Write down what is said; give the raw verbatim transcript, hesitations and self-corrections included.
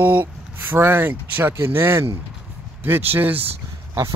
Frank checking in, bitches. I